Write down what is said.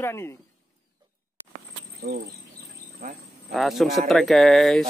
Ini. Oh. Mas, langsung strike guys.